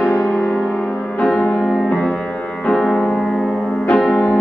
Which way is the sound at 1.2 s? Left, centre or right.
Centre.